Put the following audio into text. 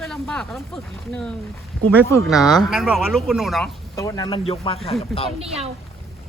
ลำบากก็ต้องฝึกนิดนึง กูไม่ฝึกนะ มันบอกว่าลูกคุณหนูเนาะโต๊ะนั้นมันยกมาขายกับเตา คนเดียว